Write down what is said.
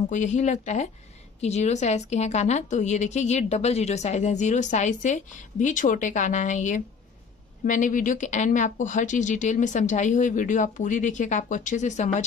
हमको यही लगता है कि 0 साइज़ के हैं कान्हा। तो ये देखिए ये 00 साइज़ है, 0 साइज़ से भी छोटे कान्हा है ये। मैंने वीडियो के एंड में आपको हर चीज़ डिटेल में समझाई हुई, वीडियो आप पूरी देखिएगा, आपको अच्छे से समझ।